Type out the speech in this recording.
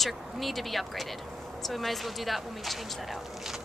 Need to be upgraded. So we might as well do that when we change that out.